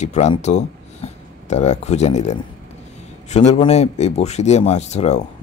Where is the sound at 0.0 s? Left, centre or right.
Left.